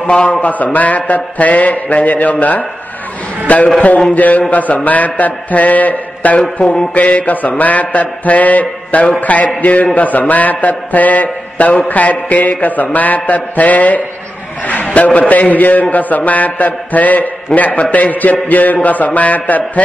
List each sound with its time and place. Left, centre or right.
0.0 s mantra: left
3.5 s mantra: left
6.4 s a sound: centre
6.9 s mantra: left
14.9 s a man's voice: left
17.6 s mantra: left
17.9 s a man's voice: left